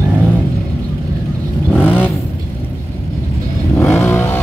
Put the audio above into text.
(no speech)